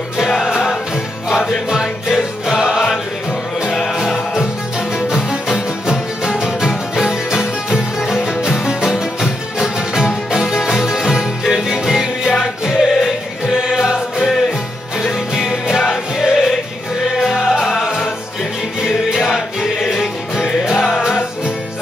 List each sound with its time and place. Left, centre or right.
1.3 s music: centre
3.9 s music: centre
19.3 s music: centre